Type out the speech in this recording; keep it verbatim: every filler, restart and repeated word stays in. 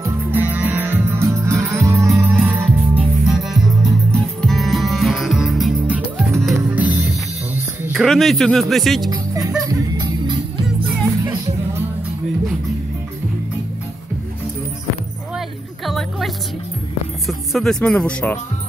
Криницю не знесіть. Ой, колокольчик. Це, це десь в мене в ушах.